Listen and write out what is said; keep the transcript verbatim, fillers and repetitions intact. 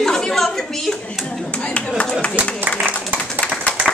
You're welcome me.